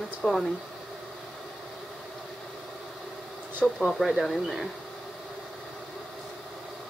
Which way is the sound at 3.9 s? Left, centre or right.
Centre.